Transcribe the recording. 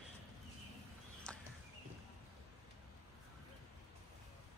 (no speech)